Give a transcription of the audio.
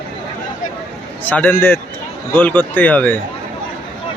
Sudden death, গোল করতেই হবে।